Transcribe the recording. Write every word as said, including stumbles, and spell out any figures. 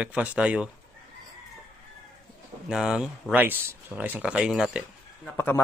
Breakfast tayo ng rice. So rice ang kakainin natin. Napaka